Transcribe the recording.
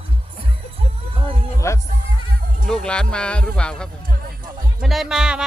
แล้วลูกหลานมาหรือเปล่าครับ ไม่ได้มามา